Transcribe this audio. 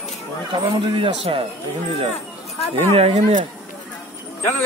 কাদার মধ্যে দিয়ে যাস না, এখান দিয়ে যা, এখান দিয়ে, এখান দিয়ে।